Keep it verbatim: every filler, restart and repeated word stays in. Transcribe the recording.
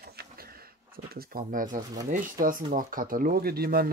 So, das brauchen wir jetzt erstmal nicht. Das sind noch Kataloge, die man